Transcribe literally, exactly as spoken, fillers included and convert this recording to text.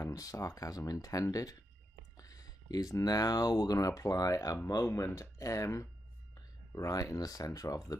And sarcasm intended, is now we're gonna apply a moment M right in the center of the